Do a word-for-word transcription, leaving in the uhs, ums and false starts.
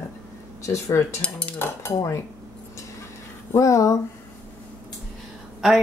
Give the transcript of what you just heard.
Just for a tiny little point. Well, I